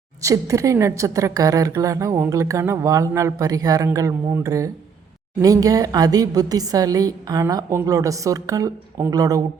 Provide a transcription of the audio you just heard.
சித்திரை நட்சத்திரக்காரர்களான உங்களுக்கான வாழ்நாள் பரிகாரங்கள் 3. நீங்கள் அதி புத்திசாலி, ஆனால் உங்களோட சொற்கள் உங்களோட.